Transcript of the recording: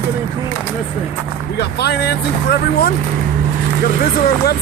Getting cooler than this thing. We got financing for everyone. You got to visit our website.